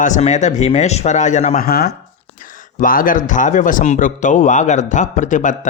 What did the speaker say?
సమేత భీమేశ్వరాయ నమః. వాగర్ధావివ సంపృక్తౌ వాగర్ధ ప్రతిపత్త.